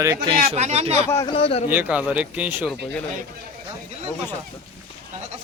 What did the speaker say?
81 रुपये, ठीक आहे. 1081 रुपये गेलेले, बघू शकता.